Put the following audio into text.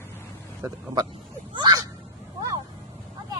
Satu, empat. Wow. Oke.